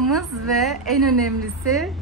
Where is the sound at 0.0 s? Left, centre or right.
Centre.